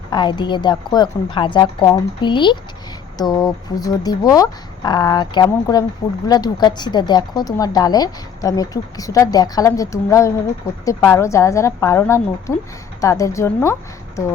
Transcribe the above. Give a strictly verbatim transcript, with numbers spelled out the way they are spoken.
আর এদিকে দেখো এখন ভাজা কমপ্লিট, তো পুজো দিব। আর কেমন করে আমি পুটগুলো ঢুকাচ্ছি তা দেখো তোমার ডালের। তো আমি একটু কিছুটা দেখালাম যে তোমরাও এভাবে করতে পারো, যারা যারা পারো না নতুন তাদের জন্য। তো।